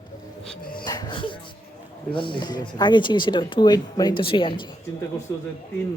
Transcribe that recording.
বিমান ঠিক আছে। আগে ঠিক ছিল 2 8 মানে তো 3 আর কি। চিন্তা করছো যে 3।